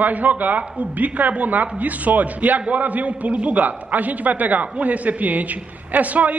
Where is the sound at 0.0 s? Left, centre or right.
Right.